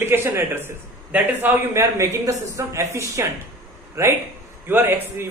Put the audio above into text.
Application addresses. That is how you are making the system efficient, right? You are